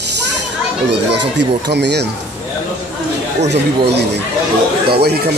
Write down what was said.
Oh, look, some people are coming in. Or some people are leaving. But that way he coming.